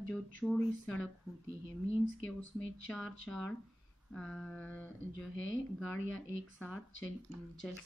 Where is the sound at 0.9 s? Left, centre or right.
Left.